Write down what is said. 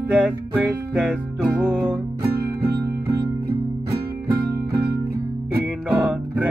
Fuiste tú y no.